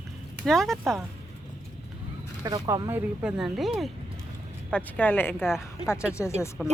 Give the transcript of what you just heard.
జాగ్రత్త. ఇక్కడ ఒక కొమ్మ ఇరిగిపోయిందండి. పచ్చికాయలే ఇంకా పచ్చడి చేసేసుకున్నాం.